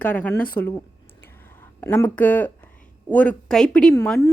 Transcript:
காரகன்னு சொல்லுவோம். நமக்கு ஒரு கைப்பிடி மண்.